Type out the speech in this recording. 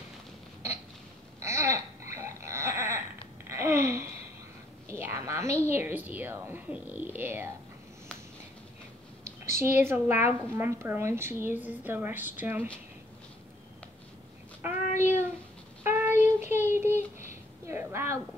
Yeah, Mommy hears you. Yeah. She is a loud grumper when she uses the restroom. Are you? Are you, Katie? You're a loud